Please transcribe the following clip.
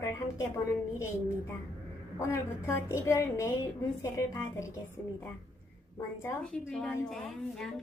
함께 보는 미래입니다. 오늘부터 띠별 매일 운세를 봐드리겠습니다. 먼저 91년생.